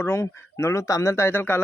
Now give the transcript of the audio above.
Nolu thumbnail title kala.